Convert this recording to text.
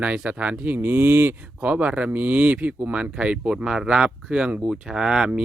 ในสถานที่นี้ ขอบารมีพี่กุมารไข่โปรดมารับเครื่องบูชามี